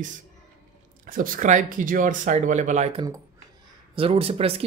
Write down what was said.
Subscribe कीजिए और side वाले बेल आइकन को ज़रूर से प्रेस कीजिए।